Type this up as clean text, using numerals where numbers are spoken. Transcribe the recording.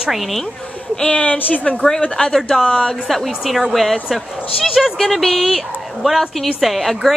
Training, and she's been great with other dogs that we've seen her with. So she's just gonna be, what else can you say, a great